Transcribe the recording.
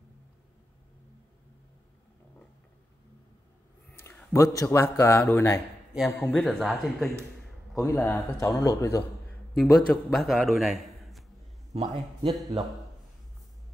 Bớt cho các bác đôi này, em không biết là giá trên kênh, có nghĩa là các cháu nó lột bây rồi, nhưng bớt cho các bác đôi này mãi nhất lộc.